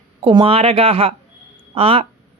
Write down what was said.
കുമാരകാഹ, ആ.